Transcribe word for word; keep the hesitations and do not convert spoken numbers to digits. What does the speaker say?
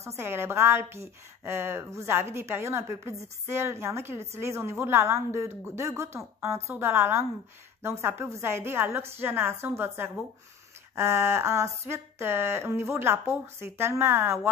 Cérébrale, puis euh, vous avez des périodes un peu plus difficiles. Il y en a qui l'utilisent au niveau de la langue, deux, deux gouttes en dessous de la langue. Donc, ça peut vous aider à l'oxygénation de votre cerveau. Euh, ensuite, euh, au niveau de la peau, c'est tellement wow.